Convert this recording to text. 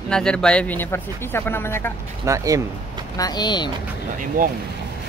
Nazarbayev University. Siapa namanya, Kak? Naim. Naim. Naim Wong.